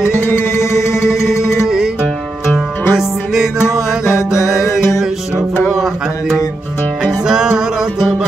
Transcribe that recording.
وسنين ولا دايم شوفوا حنين حزارة.